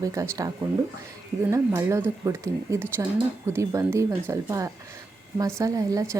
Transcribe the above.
ಬೇಕಷ್ಟು ಹಾಕ್ಕೊಂಡು ಇದನ್ನು ಮಳ್ಳೋದಕ್ಕೆ ಬಿಡ್ತೀನಿ. ಇದು ಚೆನ್ನಾಗಿ ಕುದಿ ಬಂದು ಒಂದು ಸ್ವಲ್ಪ ಮಸಾಲೆ ಎಲ್ಲ.